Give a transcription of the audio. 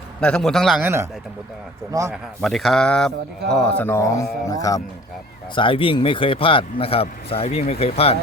ได้ทั้งบนทั้งล่างนั่นเหรอ ได้ทั้งหมดทั้งล่างส่ง เนาะ มาห้า สวัสดีครับ สวัสดีครับ พ่อสนองนะครับ ครับครับ สายวิ่งไม่เคยพลาดนะครับ สายวิ่งไม่เคยพลาด